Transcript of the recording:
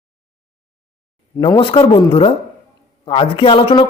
নমস্কার বন্ধুরা, আজকে আলোচনা।